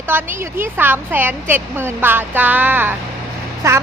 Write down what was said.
ตอนนี้อยู่ที่ 370,000 บาทจ้า